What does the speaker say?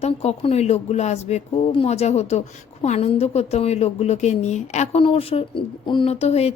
কখন ওই লোকগুলো আসবে, খুব মজা হতো, খুব আনন্দ করতাম ওই লোকগুলোকে নিয়ে। এখন অবশ্য উন্নত হয়েছে।